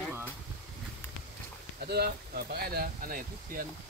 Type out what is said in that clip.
Atuh, pakai dah, anai Thuốc Phiện.